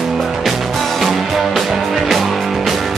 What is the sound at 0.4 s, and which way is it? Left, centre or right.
Music, centre.